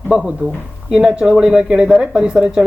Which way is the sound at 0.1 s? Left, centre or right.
Centre.